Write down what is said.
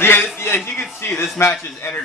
Yeah, as you can see, this match is